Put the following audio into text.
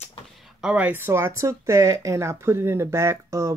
All right, so I took that and I put it in the back of